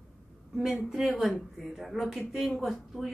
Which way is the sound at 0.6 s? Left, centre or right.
Centre.